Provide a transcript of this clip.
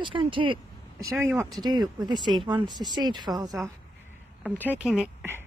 Just going to show you what to do with the seed. Once the seed falls off, I'm taking it.